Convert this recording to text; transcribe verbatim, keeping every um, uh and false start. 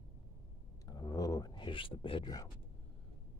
Oh, and here's the bedroom.